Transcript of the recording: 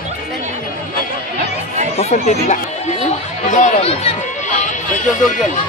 Kofel te di la.